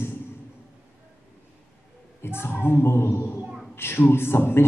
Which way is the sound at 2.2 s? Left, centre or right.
Left.